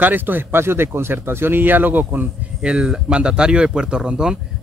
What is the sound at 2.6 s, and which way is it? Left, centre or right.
A man's voice, centre.